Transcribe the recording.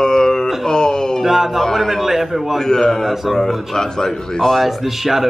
Oh, Nah, that would have been lit if it worked. Yeah, bro. That's unfortunate. That's actually Oh, it's the shadow.